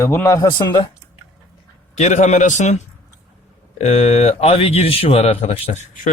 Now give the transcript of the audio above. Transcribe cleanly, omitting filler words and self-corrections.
Bunun arkasında geri kamerasının AVI girişi var arkadaşlar. Şöyle.